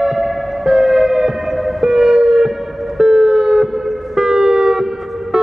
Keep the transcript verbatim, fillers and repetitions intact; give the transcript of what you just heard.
(no speech)